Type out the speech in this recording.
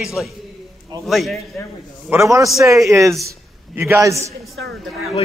Please leave. Leave. What I want to say is, you guys. Concerned about.